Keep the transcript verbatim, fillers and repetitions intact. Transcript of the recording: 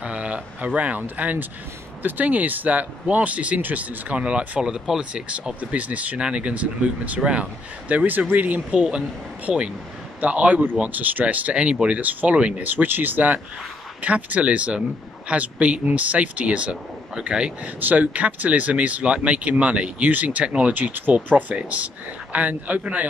Uh, around. And the thing is that whilst it's interesting to kind of like follow the politics of the business shenanigans and the movements around, there is a really important point that I would want to stress to anybody that's following this, which is that capitalism has beaten safetyism. Okay, so capitalism is like making money, using technology for profits, and OpenAI